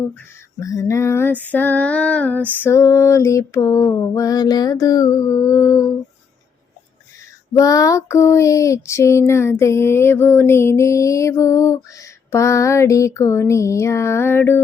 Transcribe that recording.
మనసా సోలిపోవలదు. వాక్కు ఇచ్చిన దేవుని నీవు పాడి కొనియాడు.